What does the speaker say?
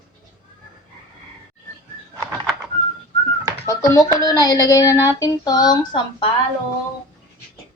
Pag kumukulo na, ilagay na natin tong sampalok.